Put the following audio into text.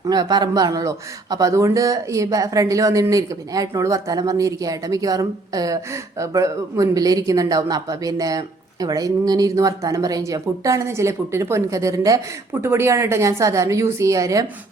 പറമ്പാണല്ലോ. അപ്പോൾ അതുകൊണ്ട് ഈ ഫ്രണ്ടിൽ വന്നിരിക്കും. പിന്നെ ഏട്ടനോട് വർത്താനം പറഞ്ഞിരിക്കുക. ഏട്ടൻ മിക്കവാറും മുൻപിലിരിക്കുന്നുണ്ടാവും. അപ്പം പിന്നെ ഇവിടെ ഇങ്ങനെ ഇരുന്ന് വർത്താനം പറയുകയും ചെയ്യാം. പുട്ടാണെന്ന് വെച്ചാൽ പുട്ടിന് പൊൻകതിറിന്റെ പുട്ടുപൊടിയാണ് കേട്ടോ ഞാൻ സാധാരണ യൂസ് ചെയ്യാറ്.